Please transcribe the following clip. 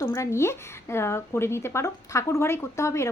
তোমরা নিয়ে করে নিতে পারো। ঠাকুর ঘরেই করতে হবে।